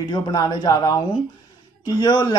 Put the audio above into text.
Video बनाने जा रहा हूँ कि ये।